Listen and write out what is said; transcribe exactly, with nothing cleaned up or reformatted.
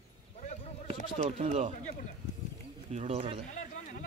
Sixth over ತಾನಿದು, ಎರಡು over ಆಡಿದೆ.